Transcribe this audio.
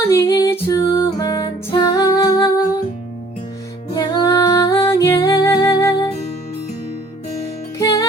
주만 찬양해.